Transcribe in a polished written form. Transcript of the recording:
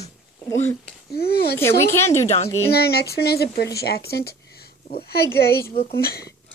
Okay, we can do donkey. And our next one is a British accent. Hi guys, welcome.